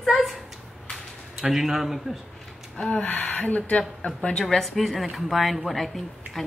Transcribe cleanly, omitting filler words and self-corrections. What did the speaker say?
How do you know how to make this? I looked up a bunch of recipes and then combined what I think I